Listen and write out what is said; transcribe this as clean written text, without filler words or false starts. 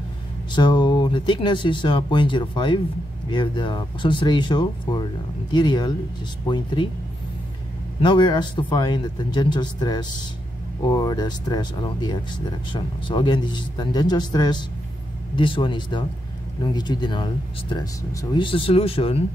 So the thickness is 0.05. We have the Poisson's ratio for the material, which is 0.3. Now we're asked to find the tangential stress or the stress along the x direction. So again, this is tangential stress. This one is the longitudinal stress. So here's the solution.